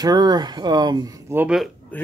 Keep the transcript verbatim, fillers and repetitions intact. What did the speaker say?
Her um, a little bit.